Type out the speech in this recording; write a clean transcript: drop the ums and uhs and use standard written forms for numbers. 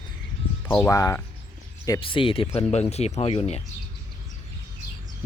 เพราะว่า FC ที่เพิ่นเบิ่งคลิปเฮาอยู่เนี่ย